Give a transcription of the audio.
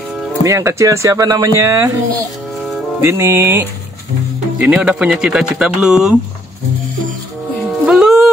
Ini yang kecil siapa namanya? Dini. Dini. Dini udah punya cita-cita belum? Belum.